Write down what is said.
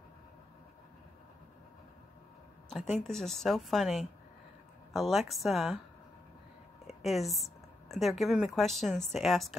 I think this is so funny. Alexa is, they're giving me questions to ask.